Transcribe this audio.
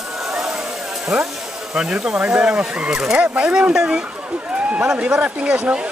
వాడిని చూస్తే మనకి ధైర్యం వస్తుంది. ఏ భయం ఏముంటుంది, మనం రివర్ రాఫ్టింగ్ చేసినాం.